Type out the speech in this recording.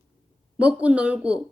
먹고 놀고.